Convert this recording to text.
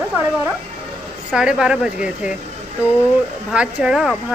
12:30 बज गए थे। तो भात चढ़ा, भात।